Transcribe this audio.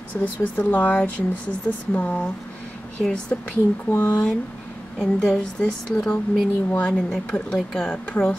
So this was the large and this is the small. Here's the pink one, and there's this little mini one, and I put like a pearl.